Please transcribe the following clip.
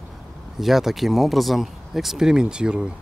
Я таким образом экспериментирую.